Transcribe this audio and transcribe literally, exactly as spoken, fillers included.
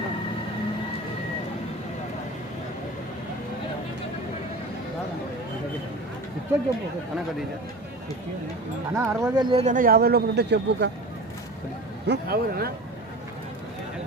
ఇచ్చే చెప్పు. అన్న, అరవై వేలు లేదన్నా, యాభై లోపల ఉంటే చెప్పు. అవునా?